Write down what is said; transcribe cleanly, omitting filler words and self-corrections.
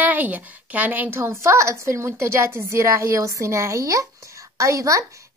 كان عندهم فائض في المنتجات الزراعية والصناعية. أيضا.